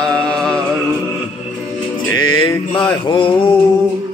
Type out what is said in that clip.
Take my whole.